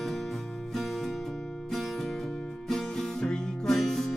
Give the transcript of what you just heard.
Three grey.